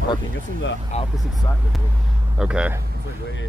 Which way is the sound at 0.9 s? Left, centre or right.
Left.